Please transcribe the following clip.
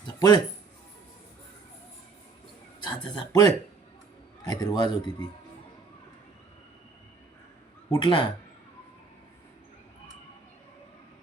जा पळ, जा जा जा पळ. काहीतरी वाजवते ती. उठला.